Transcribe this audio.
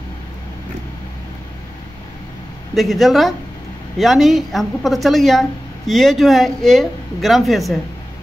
देखिए जल रहा है, यानी हमको पता चल गया कि ये जो है ये गर्म फेस है।